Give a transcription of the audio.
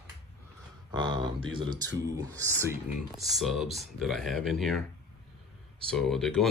These are the two Ceton subs that I have in here. So they're going